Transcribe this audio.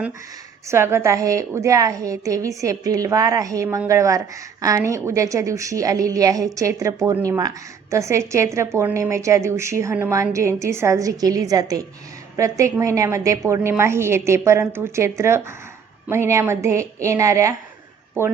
स्वागत आहे. उद्या आहे 23 एप्रिल, वार आहे मंगळवार आणि उद्याच्या दिवशी आलेली आहे चैत्र पौर्णिमा. तसेच चैत्र पौर्णिमेच्या दिवशी हनुमान जयंती साजरी केली जाते. प्रत्येक महिन्यामध्ये पौर्णिमाही येते, परंतु चैत्र महिन्यामध्ये येणाऱ्या.